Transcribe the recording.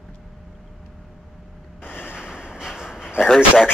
I heard it's actually